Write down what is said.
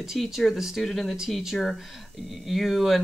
The teacher, the student and the teacher, you and